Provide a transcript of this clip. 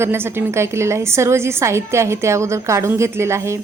करण्यासाठी मी काय केलेलं आहे, सर्व जी साहित्य आहे ते अगोदर काढून घेतलेलं आहे.